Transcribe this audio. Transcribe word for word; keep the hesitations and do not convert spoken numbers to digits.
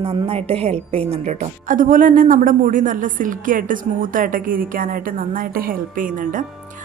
നന്നായിട്ട് ഹെൽപ്പ് ചെയ്യുന്നുണ്ട് കേട്ടോ. അതുപോലെ തന്നെ നമ്മുടെ മുടി നല്ല സിൽക്കി ആയിട്ട് സ്മൂത്തായിട്ടൊക്കെ ഇരിക്കാനായിട്ട് നന്നായിട്ട് ഹെൽപ്പ് ചെയ്യുന്നുണ്ട്.